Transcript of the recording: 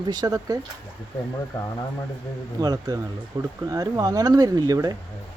Fish അതൊക്കെ ഇതിപ്പോൾ നമ്മൾ കാണാൻ വേണ്ടിയിട്ട് വളർത്തുക എന്നുള്ളൂ. കൊടുക്ക ആരും വാങ്ങാനൊന്നും വരുന്നില്ല ഇവിടെ.